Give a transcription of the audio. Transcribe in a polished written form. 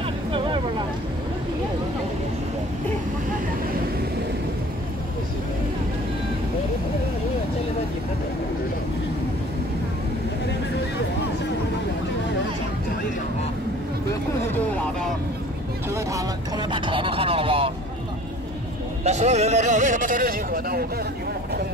在外边了。我的快乐永远建立在你们的痛苦之上。讲一讲啊，过去就是啥呢？就是他们把船都看到了吧？那所有人在这，为什么在这集合呢？我告诉你为什么。